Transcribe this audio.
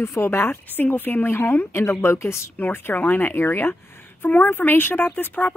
Full bath, single family home in the Locust, North Carolina area. For more information about this property,